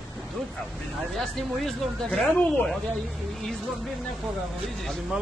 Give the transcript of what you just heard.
A objasni mu izlog da bi... Krenulo je! Ovdje izlog bi nekoga, vidiš. Ali malo.